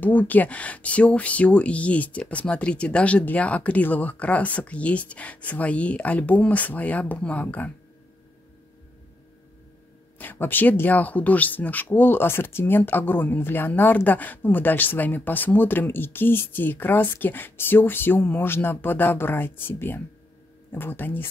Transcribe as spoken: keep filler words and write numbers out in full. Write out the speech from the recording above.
Буки, все-все есть. Посмотрите, даже для акриловых красок есть свои альбомы, своя бумага. Вообще для художественных школ ассортимент огромен в Леонардо. Ну, мы дальше с вами посмотрим и кисти, и краски. Все-все можно подобрать себе. Вот они.